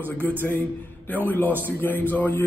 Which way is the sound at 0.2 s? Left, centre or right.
Left.